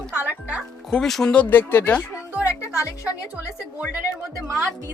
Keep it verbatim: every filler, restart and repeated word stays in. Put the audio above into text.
কালারটা খুবই সুন্দর দেখতে এটা। সুন্দর একটা কালেকশন নিয়ে চলে এসেছে গোল্ডেনের মধ্যে মা।